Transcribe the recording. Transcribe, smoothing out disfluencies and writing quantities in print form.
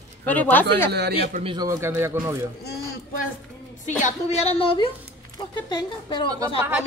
Pero igual si le daría permiso vos que ande ya con novio? Pues si ya tuviera novio, pues que tenga, pero o sea,